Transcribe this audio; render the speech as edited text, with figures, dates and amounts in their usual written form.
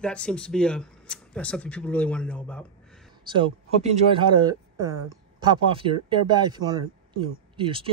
That seems to be something people really want to know about. So hope you enjoyed how to pop off your airbag if you want to, do your steering.